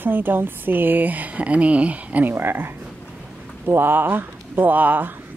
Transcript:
Definitely don't see any anywhere. Blah, blah,